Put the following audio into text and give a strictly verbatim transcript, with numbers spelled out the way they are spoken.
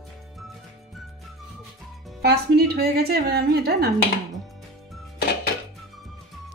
পাঁচ মিনিট হয়ে গেছে, এবার আমি এটা নামিয়ে নেব।